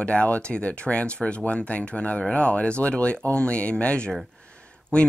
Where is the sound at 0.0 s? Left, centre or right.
Left.